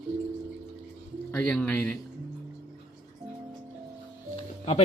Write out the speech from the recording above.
เอายังไงเนี่ย เอาไป